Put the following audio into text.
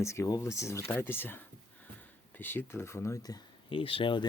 Хмельницькій області, звертайтеся, пишіть, телефонуйте. І ще один.